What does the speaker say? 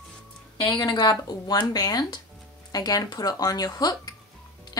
Now you're going to grab one band, again put it on your hook, and